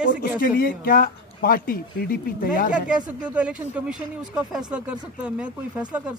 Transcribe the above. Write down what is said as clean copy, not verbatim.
और उसके लिए क्या पार्टी पीडीपी तैयार है? मैं क्या कह सकते हो, तो इलेक्शन कमीशन ही उसका फैसला कर सकता है, मैं कोई फैसला कर।